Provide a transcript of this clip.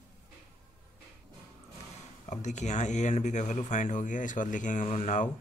अब देखिए यहाँ A and B का वैल्यू फाइंड हो गया। इसके बाद लिखेंगे हम लोग नाउ।